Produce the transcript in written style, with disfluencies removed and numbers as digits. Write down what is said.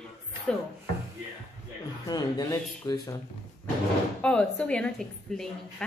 So, The next question. Oh, so we are not explaining.